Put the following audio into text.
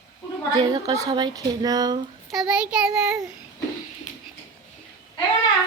যে সবাই খেয়ে নাও। সবাই কেন?